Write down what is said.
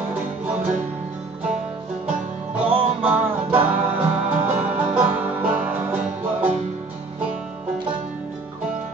Blood. On my bad blood.